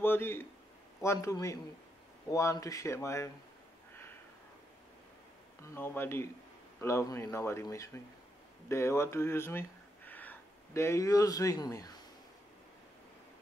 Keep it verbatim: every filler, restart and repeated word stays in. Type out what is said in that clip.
Nobody want to meet me, want to shake my hand. Nobody love me, nobody miss me. They want to use me. They using me.